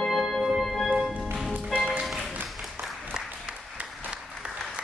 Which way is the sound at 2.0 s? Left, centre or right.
Centre.